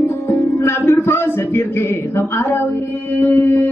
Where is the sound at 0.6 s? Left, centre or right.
Left.